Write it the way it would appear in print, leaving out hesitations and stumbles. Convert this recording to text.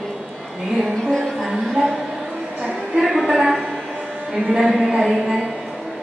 നീ എന്ത് നല്ല ചക്കര കുട്ടനാ, എന്തിനാ പിന്നെ കരയുന്നേ?